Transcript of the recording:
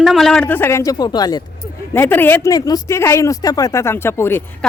मला वाटतं सगळ्यांचे फोटो आलेत, नाहीतर येत नाहीत. नुसती घाई, नुसत्या पळतात आमच्या पोरी.